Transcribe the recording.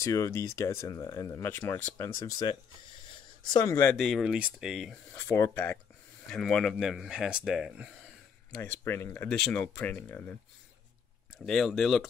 Two of these guys in a much more expensive set. So I'm glad they released a 4-pack, and one of them has that nice printing, additional printing on them. They look